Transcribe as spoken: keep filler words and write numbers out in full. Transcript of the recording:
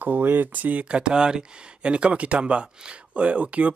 Kuwait, Katari, yani kama kitambaa. Ukiwepo.